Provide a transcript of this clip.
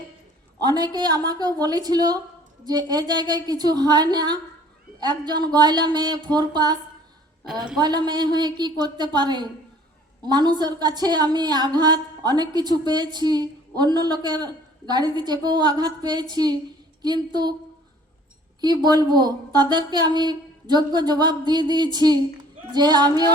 অনেকে আমাকেও বলেছিল যে এ জায়গায় কিছু হয় না, একজন গয়লা মেয়ে 4 পাস গয়লা মেয়ে হয়ে কি করতে পারে। মানুষের কাছে আমি আঘাত অনেক কিছু পেয়েছি, অন্য লোকের গাড়িতে চেপেও আঘাত পেয়েছি, কিন্তু কি বলবো, তাদেরকে আমি যোগ্য জবাব দিয়ে দিয়েছি যে আমিও।